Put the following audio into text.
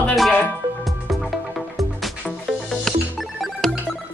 There we go.